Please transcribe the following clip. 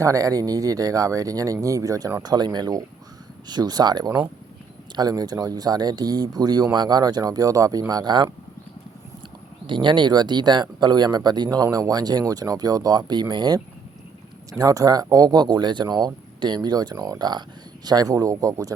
ထားတဲ့အဲ့ဒီနည်းတွေတဲကပဲဒီညနေညှိပြီးတော့ကျွန်တော်ထွက်လိုက်မယ်လို့ယူဆတယ်ပေါ့နော်အဲ့လိုမျိုးကျွန်တော်ယူဆတယ်ဒီဗီဒီယိုမှာကတော့ကျွန်တော်ပြောသွားပြီးမှကဒီညနေတော့သီးသန့်ပတ်လို့ရမယ့်ပတ်သီးနှစ်လုံးနဲ့1ချင်းကိုကျွန်တော်ပြောသွားပြီးမယ်နောက်ထပ်အောကွက်ကိုလည်းကျွန်တော်တင်ပြီးတော့ကျွန်တော်ဒါရိုက်ဖို့လို့အကွက်ကိုကျွန်